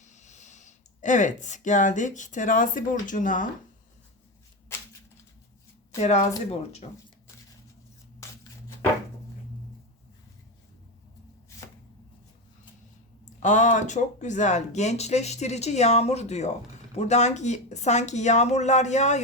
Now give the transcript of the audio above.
Evet, geldik Terazi burcuna. Terazi burcu. Aa, çok güzel. Gençleştirici yağmur diyor. Buradan sanki yağmurlar yağıyor.